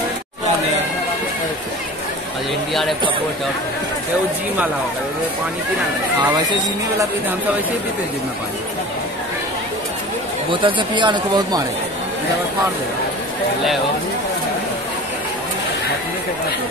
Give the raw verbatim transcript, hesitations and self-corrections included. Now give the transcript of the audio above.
और N D R F का boat और वो जिम वाला होगा, वो पानी पीना। हाँ वैसे जिम वाला पीते हम तो वैसे ही पीते हैं जिम में पानी। बोतल से पिएगा ना तो बहुत मारेगा, जब फाड़ देगा। ले हो।